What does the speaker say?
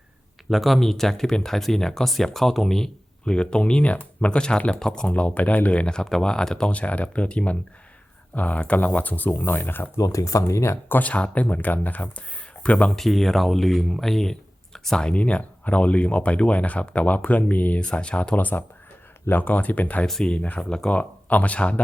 แล้วก็มีแจ็คที่เป็น Type C เนี่ยก็เสียบเข้าตรงนี้ หรือตรงนี้เนี่ยมันก็ชาร์จแล็ปท็อปของเราไปได้เลยนะครับ แต่ว่าอาจจะต้องใช้อะแดปเตอร์ที่มันกำลังวัตต์สูงๆหน่อยนะครับ รวมถึงฝั่งนี้เนี่ยก็ชาร์จได้เหมือนกันนะครับเผื่อบางทีเราลืมไอ้สายนี้เนี่ยเราลืมเอาไปด้วยนะครับ แต่ว่าเพื่อนมีสายชาร์จโทรศัพท์ แล้วก็ที่เป็น Type C นะครับ แล้วก็เอามาชาร์จได้